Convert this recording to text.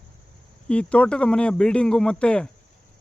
ಈ ತೋಟದ ಮನೆಯ ಬಿಲ್ಡಿಂಗು ಮತ್ತು.